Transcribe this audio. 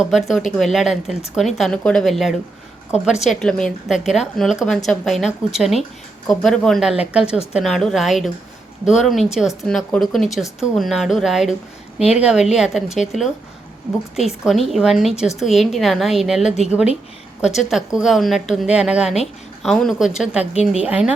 కొబ్బరి తోటకి వెళ్ళాడని తెలుసుకొని తను కూడా వెళ్ళాడు. కొబ్బరి చెట్ల దగ్గర నులక మంచం పైన కూర్చొని కొబ్బరి బొండాల లెక్కలు చూస్తున్నాడు రాయుడు. దూరం నుంచి వస్తున్న కొడుకుని చూస్తూ ఉన్నాడు రాయుడు. నేరుగా వెళ్ళి అతని చేతిలో బుక్ తీసుకొని ఇవన్నీ చూస్తూ, ఏంటి నాన్న, ఈ నెలలో దిగుబడి కొంచెం తక్కువగా ఉన్నట్టుందే అనగానే, అవును కొంచెం తగ్గింది. అయినా.